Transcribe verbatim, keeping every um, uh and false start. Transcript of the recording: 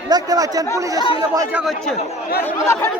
দেখতে পাচ্ছেন পুলিশের সঙ্গে বৈঠক হচ্ছে।